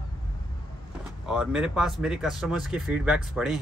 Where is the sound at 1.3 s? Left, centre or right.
Centre.